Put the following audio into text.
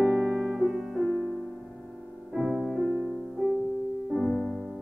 (no speech)